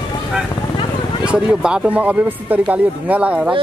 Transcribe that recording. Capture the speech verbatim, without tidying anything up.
यसरी यो बाटोमा अव्यवस्थित तरिकाले यो ढुङ्गा।